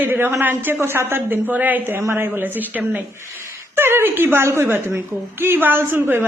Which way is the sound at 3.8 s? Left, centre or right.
Right.